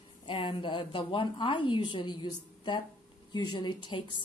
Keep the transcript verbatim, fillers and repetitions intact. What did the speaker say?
And uh, the one I usually use, that usually takes